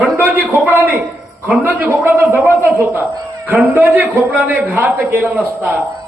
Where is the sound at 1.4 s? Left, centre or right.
Right.